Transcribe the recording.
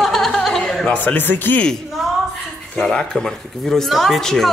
Nossa, olha isso aqui. Nossa. Caraca, mano, o que que virou esse tapete?